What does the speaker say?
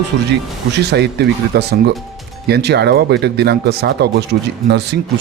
सुर्जी कृषी साहित्य विक्रेता संघ यांची आढावा बैठक दिनांक 7 ऑगस्ट रोजी नरसिंग.